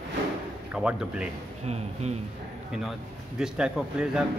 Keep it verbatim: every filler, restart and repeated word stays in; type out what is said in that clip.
Covered the play. Hmm. Hmm. You know, this type of plays are.